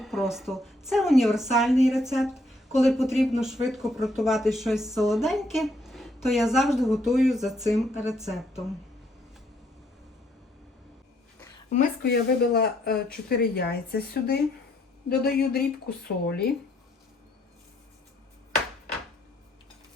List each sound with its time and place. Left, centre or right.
0.0 s speech: centre
11.7 s speech: left